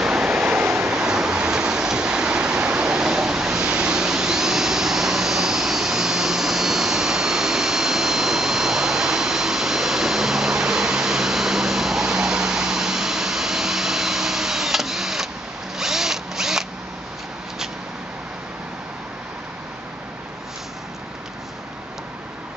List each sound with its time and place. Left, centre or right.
0.0 s waves: centre
0.4 s waves: right
0.7 s a sound: centre
15.8 s drill: centre